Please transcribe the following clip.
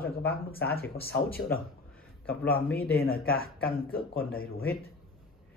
Cho các bác mức giá chỉ có 6 triệu đồng. Cặp loa Mỹ DNK, căn cước còn đầy đủ hết.